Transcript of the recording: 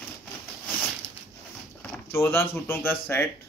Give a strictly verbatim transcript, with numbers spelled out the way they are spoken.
चौदह सूटों का सेट।